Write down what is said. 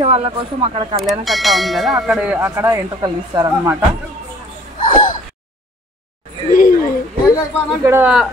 వాళ్ళ కోసం అక్కడ కళ్యాణ కట్ట ఉంది కదా, అక్కడ ఎంట్రుకలు తీస్తారనమాట. ఇక్కడ.